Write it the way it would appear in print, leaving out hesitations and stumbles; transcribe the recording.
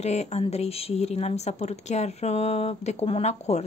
Andrei și Irina mi s-a părut chiar de comun acord.